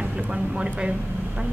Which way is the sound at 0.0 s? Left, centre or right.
Right.